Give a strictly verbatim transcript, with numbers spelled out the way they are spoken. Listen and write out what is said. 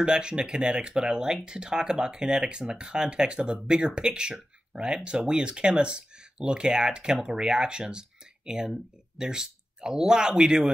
Introduction to kinetics, but I like to talk about kinetics in the context of a bigger picture, right? So we as chemists look at chemical reactions, and there's a lot we do.